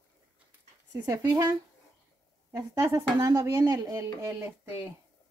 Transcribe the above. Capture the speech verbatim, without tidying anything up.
Si se fijan, ya se está sazonando bien el, el, el, este,